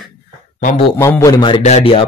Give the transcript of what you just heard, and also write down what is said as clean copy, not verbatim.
Mambo ni maridadi hapa.